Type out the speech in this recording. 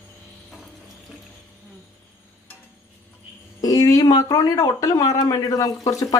ഈ മക്രോണിയുടെ ഒട്ടൽ മാറാൻ വേണ്ടിയിട്ട് നമുക്ക് കുറച്ച്